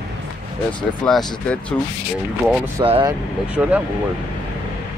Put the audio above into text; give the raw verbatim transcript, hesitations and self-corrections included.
It's, it flashes that too. And you go on the side and make sure that one works.